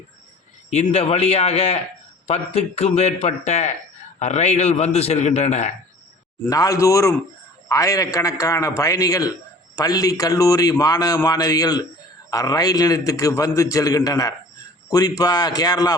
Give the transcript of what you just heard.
இந்த வழியாக 10க்கும் மேற்பட்ட ரயில்கள் வந்து செல்கின்றன. நாள்தோறும் ஆயிரக்கணக்கான பயணிகள், பள்ளி, கல்லூரி மாணவ மாணவிகள் ரயில் நிலையத்துக்கு வந்து செல்கின்றனர். குறிப்பாக கேரளா.